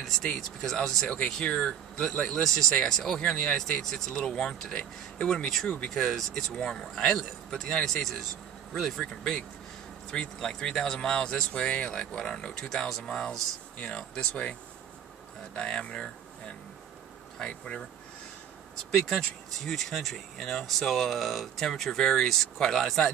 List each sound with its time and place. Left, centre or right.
0.0 s speech: centre
10.1 s speech: centre
15.5 s speech: centre
18.9 s speech: centre